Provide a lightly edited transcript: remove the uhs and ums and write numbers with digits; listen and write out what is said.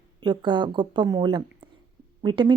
యొక్క గొప్ప మూలం. విటమిన్.